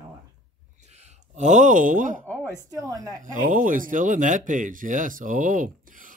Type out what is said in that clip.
O. Oh, it's still on that page. O is still in that page, yes. O.